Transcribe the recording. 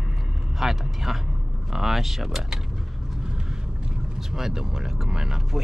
Hai, tati, hai. Așa, băiat. Îți mai dăm o leacă mai înapoi.